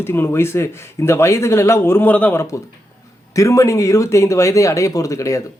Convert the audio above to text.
23 வயசு, இந்த வயதுகள் எல்லாம் ஒரு முறை தான் வரப்போகுது. திரும்ப நீங்கள் 25 வயதை அடைய போகிறது கிடையாது.